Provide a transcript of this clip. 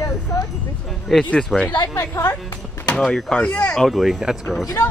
It's this way. Do you like my car? Oh, your car's ugly. That's gross.